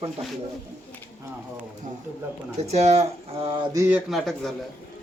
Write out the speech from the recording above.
पण टाकलं आपण. हां, हो, युट्यूबला पण आहे. त्याच्या आधी एक नाटक झालं.